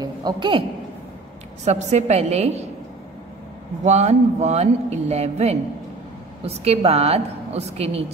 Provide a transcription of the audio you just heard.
Okay, सबसे पहले 1 1 11, उसके बाद उसके नीचे।